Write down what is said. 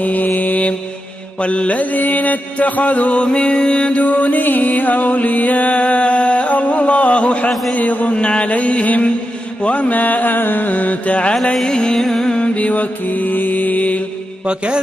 والذين اتخذوا من دونه أولياء الله حفيظ عليهم وما أنت عليهم بوكيل.